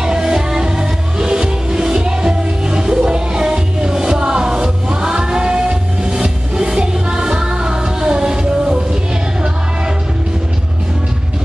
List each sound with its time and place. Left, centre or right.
0.0 s music: centre